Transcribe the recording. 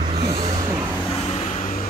Sì, sì.